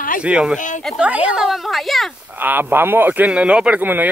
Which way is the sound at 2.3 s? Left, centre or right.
Right.